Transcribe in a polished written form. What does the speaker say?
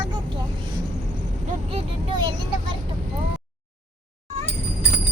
ಹೋಗಕ್ಕೆ ದುಡ್ಡು ದುಡ್ಡು ಎಲ್ಲಿಂದ ಬರುತ್ತಪ್ಪೋ?